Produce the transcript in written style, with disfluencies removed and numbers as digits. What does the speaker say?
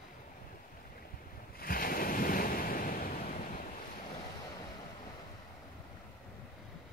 (no speech)